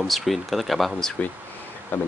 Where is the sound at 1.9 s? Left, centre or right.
Left.